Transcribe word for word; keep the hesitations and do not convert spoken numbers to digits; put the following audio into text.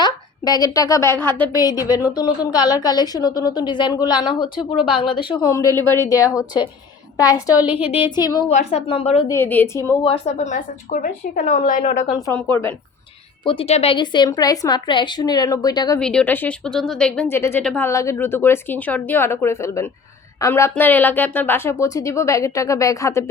ব্যাগের টাকা ব্যাগ হাতে পেয়ে দিবেন। নতুন নতুন কালার কালেকশন, নতুন নতুন ডিজাইনগুলো আনা হচ্ছে, পুরো বাংলাদেশে হোম ডেলিভারি দেওয়া হচ্ছে। প্রাইসটাও লিখে দিয়েছি, ইমো হোয়াটসঅ্যাপ নাম্বারও দিয়ে দিয়েছি। ইমো হোয়াটসঅ্যাপে মেসেজ করবেন, সেখানে online order confirm করবেন। প্রতিটা ব্যাগে সেম প্রাইস, মাত্র একশো নিরানব্বই টাকা। ভিডিওটা শেষ পর্যন্ত দেখবেন, যেটা যেটা ভালো লাগে দ্রুত করে স্ক্রিনশট দিয়ে অর্ডার করে ফেলবেন। আমরা আপনার এলাকায় আপনার বাসায় পৌঁছে দিব, ব্যাগের টাকা ব্যাগ হাতে।